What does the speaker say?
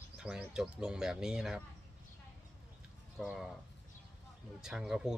ทำไมจบลงแบบนี้นะครับ ก็ ลุงช่างก็พูด